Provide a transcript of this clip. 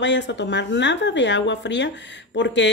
Vayas a tomar nada de agua fría porque